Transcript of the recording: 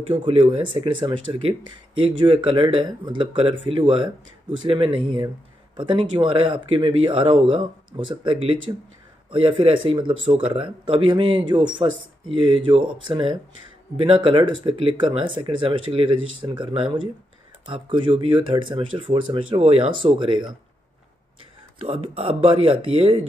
क्यों खुले हुए हैं सेकंड सेमेस्टर के। एक जो है कलर्ड है, मतलब कलर फिल हुआ है, दूसरे में नहीं है। पता नहीं क्यों आ रहा है, आपके में भी आ रहा होगा, हो सकता है ग्लिच और या फिर ऐसे ही मतलब शो कर रहा है। तो अभी हमें जो फर्स्ट ये जो ऑप्शन है बिना कलर्ड, उस पर क्लिक करना है। सेकंड सेमेस्टर के लिए रजिस्ट्रेशन करना है मुझे। आपको जो भी हो third semester fourth semester वो यहाँ शो करेगा। तो अब बारी आती है।